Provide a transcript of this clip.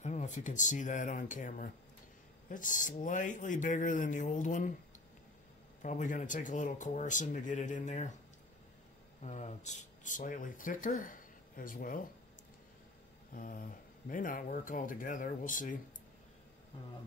I don't know if you can see that on camera. It's slightly bigger than the old one. Probably going to take a little coercing to get it in there. It's slightly thicker as well. May not work altogether. We'll see.